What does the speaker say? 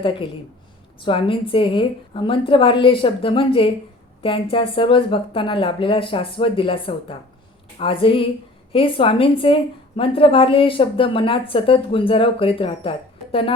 केली. स्वामींचे हे मंत्रभारलेले शब्द म्हणजे त्यांच्या सर्वच भक्तांना लाभलेला शाश्वत दिलासा होता. आजही हे स्वामींचे मंत्रभारलेले शब्द मनात सतत गुंजारव करीत राहतात.